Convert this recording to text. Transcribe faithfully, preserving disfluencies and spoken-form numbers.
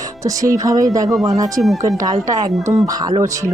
তো সেইভাবেই দেখো বানাচ্ছি। মুগের ডালটা একদম ভালো ছিল।